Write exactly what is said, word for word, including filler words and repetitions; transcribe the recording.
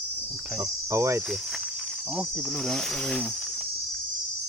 ไข่ เอาเอาไว้ติ อ๋อกินไปรู้แล้วเอาไป